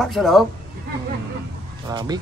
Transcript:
Sao được? Là biết.